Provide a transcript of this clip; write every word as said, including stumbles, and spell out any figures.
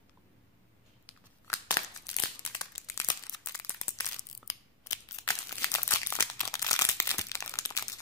(no speech)